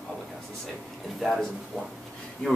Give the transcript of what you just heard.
Public has to say, and that is important. You